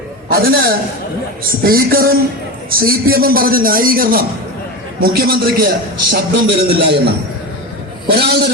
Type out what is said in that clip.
അതിന് സ്പീക്കറും CPM പറഞ്ഞ ന്യായീകരണം മുഖ്യമന്ത്രിക്ക് ശബ്ദം വരുന്നില്ല എന്നാണ്. ഒരാളുടെ.